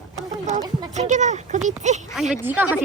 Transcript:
창균아 거기 있지? 아니 왜 네가 하세요?